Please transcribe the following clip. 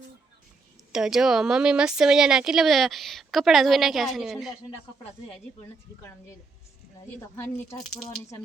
તો જો મમ્મી મસ્ત મજાના કેટલા બધા કપડાં ધોઈ નાખ્યા છે. ઠંડા ઠંડા કપડાં ધોયા, હજી પણ નથી વિકણ, જોઈ લો. અને હજી તો હાનની ટાટ પડવાની છે.